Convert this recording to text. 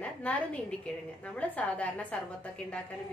നറുനീണ്ടിക്കിഴങ്ങ്. നമ്മൾ സാധാരണ സർബത്തൊക്കെ ഉണ്ടാക്കാൻ